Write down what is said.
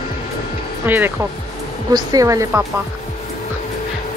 ये देखो गुस्से वाले पापा।